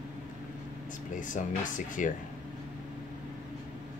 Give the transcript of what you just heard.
Let's play some music here.